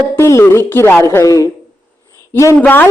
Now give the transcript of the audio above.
இருக்கிறார்கள். என்.